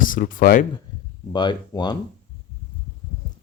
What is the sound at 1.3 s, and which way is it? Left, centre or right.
Speech, centre.